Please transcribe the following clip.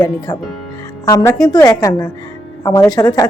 বিরিয়ানি খাবো। আমরা কিন্তু একা না, আমাদের সাথে।